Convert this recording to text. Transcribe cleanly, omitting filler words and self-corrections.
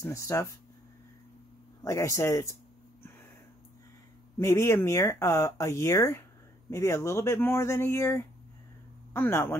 Stuff. Like I said, it's maybe a year, maybe a little bit more than a year. I'm not one.